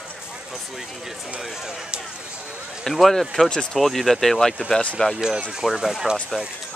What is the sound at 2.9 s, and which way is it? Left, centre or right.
Speech, centre.